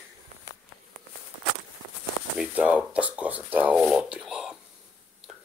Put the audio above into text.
Mitä ottaisikohan se tähän olotilaa?